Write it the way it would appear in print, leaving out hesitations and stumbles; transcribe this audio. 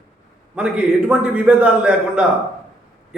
మనకి ఎటువంటి విభేదాలు లేకుండా.